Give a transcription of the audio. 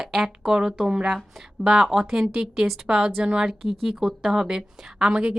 Add করো তোমরা, বা অথেন্টিক টেস্ট পাওয়ার জন্য আর কি কি করতে হবে আমাকে।